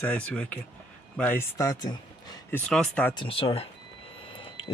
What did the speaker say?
It's working, but it's starting. It's not starting, sorry.